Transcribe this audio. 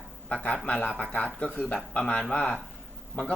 ปากัสมาลาปากัสก็คือแบบประมาณว่า มันก็